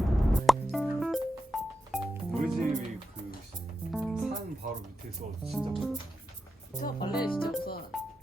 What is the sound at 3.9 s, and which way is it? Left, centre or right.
Music, centre.